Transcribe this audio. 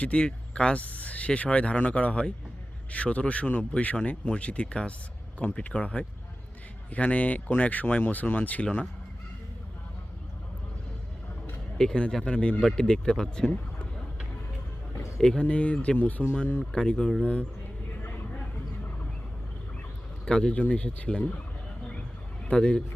মসজিদের কাজ শেষ হয় ধারণা করা হয় 1790 সনে মসজিদের কাজ কমপ্লিট করা হয়। এখানে কোনো এক সময় মুসলমান ছিল না। এখানে যে আপনারা মেম্বারটি দেখতে পাচ্ছেন, এখানে যে মুসলমান কারিগররা কাজের জন্য এসেছিলেন তাদের।